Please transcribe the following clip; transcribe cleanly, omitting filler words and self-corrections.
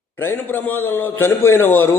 Train ప్రమాదంలో చనిపోయిన వారు.